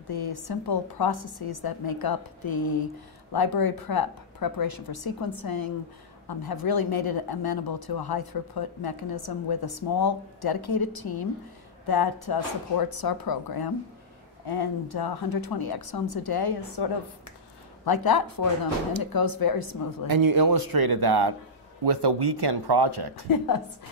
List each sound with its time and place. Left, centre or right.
0.1 s speech: left
17.8 s speech: left
20.1 s speech: right
23.2 s speech: left